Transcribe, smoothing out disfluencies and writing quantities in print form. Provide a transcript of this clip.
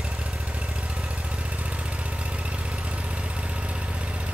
(no speech)